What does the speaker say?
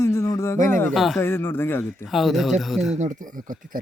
ನೋಡಿದಾಗ ಇದು ನೋಡ್ದಂಗೆ ಆಗುತ್ತೆ. ಹೌದು ಹೌದು ಹೌದು. ನೋಡ್ತು ಕೊತ್ತಿತಾರೆ.